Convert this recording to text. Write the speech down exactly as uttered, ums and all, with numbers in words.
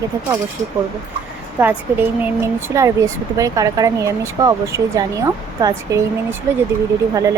থাকে অবশ্যই করবো। তো আজকের এই মেনু ছিল। আর বৃহস্পতিবারে কারা কারা নিরামিষ খাও অবশ্যই জানিও। তো আজকের এই মেনু ছিল। যদি ভিডিওটি ভালো লাগে।